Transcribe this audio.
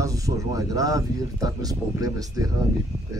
O São João é grave, ele está com esse problema, esse derrame.